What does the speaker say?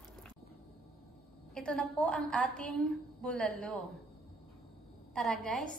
Ito na po ang ating bulalo. Tara guys,